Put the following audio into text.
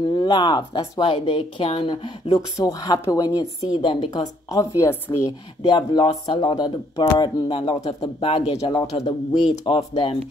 Laugh. That's why they can look so happy when you see them, because obviously they have lost a lot of the burden, a lot of the baggage, a lot of the weight of them.